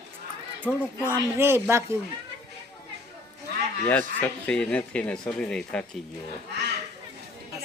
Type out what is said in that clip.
થોડુંક આમ રે, બાકી. યાદ શક્તિ નથી ને શરીર થાકી ગયું.